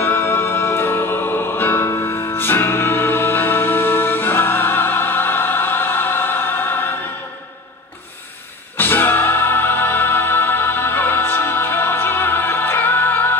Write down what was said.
널 지켜줄게.